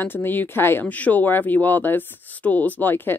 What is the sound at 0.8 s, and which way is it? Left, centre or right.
A woman's voice, left.